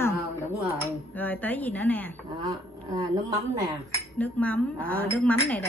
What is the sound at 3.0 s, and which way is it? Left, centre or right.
Speech, centre.